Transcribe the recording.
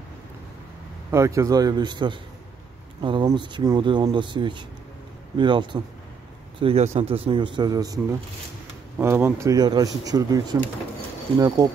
Herkese hayırlı işler. Arabamız 2000 model Honda Civic 1.6. Trigger sentesini göstereceğiz şimdi. Arabanın trigger kayışı çürüdüğü için yine.